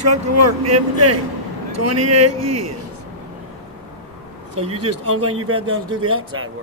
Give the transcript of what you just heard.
Truck to work every day, 28 years. So you just, only thing you've had done is do the outside work.